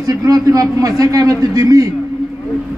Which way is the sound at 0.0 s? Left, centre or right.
Right.